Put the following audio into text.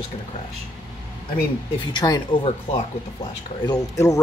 Just gonna crash. I mean, if you try and overclock with the Flashcart, it'll